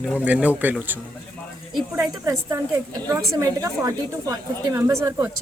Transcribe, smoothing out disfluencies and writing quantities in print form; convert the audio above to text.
Minimum ఎన్ని ఓపీలు వచ్చింది? ఇప్పుడైతే ప్రస్తుతానికి అప్రాక్సిమేట్గా 40 to 50 members వరకు వచ్చారు.